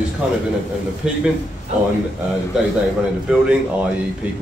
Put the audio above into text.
It's kind of an impediment on the day-to-day running of the building, i.e. people.